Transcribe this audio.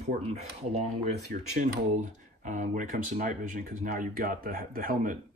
Important along with your chin hold when it comes to night vision, because now you've got the helmet.